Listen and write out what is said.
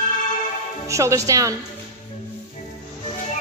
Shoulders down.